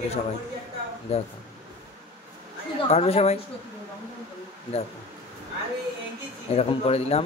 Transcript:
সবাই দেখো, পারবে সবাই? দেখো এরকম করে দিলাম।